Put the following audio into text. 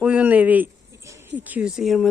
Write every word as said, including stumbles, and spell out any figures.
Oyun evi iki yüz yirmi.